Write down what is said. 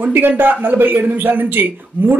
1:47 నుంచి 3.